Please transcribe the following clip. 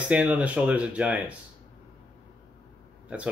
Stand on the shoulders of giants. That's what